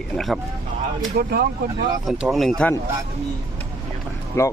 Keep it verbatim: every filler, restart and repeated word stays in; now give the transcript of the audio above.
นะครับ คนท้องคนท้อง คนท้องหนึ่งท่าน เรา